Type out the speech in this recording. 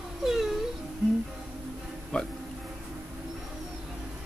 What?